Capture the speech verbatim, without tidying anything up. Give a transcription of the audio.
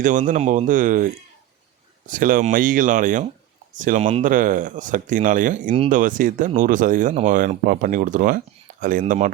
இதை வந்து நம்ம வந்து சில மைகளாலையும் சில மந்திர சக்தியினாலையும் இந்த வசியத்தை நூறு சதவீதம் நம்ம பண்ணி கொடுத்துருவேன். அதில் எந்த மாற்றம்.